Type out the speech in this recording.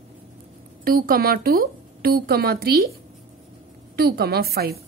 2, 2, 2, 3, 2, 5.